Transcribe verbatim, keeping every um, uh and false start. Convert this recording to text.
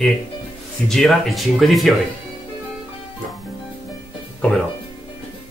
E si gira il cinque di fiori. No. Come no?